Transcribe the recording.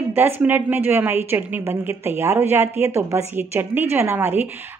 10 minute में जो है हमारी चटनी बन के तैयार हो जाती है। तो बस ये चटनी जो है ना हमारी।